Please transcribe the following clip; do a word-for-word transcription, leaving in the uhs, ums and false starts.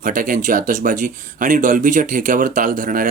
फटाक्यांची आतषबाजी आणि डॉल्बीच्या ठेक्यावर ताल धरणाऱ्या.